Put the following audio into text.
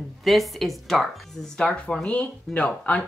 This is dark. This is dark for me. No.